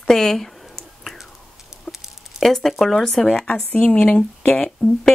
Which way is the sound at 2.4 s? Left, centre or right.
Centre.